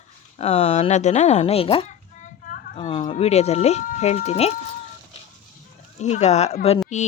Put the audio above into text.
ಅನ್ನೋದನ್ನು ನಾನು ಈಗ ವಿಡಿಯೋದಲ್ಲಿ ಹೇಳ್ತೀನಿ. ಈಗ ಬನ್ನಿ. ಈ.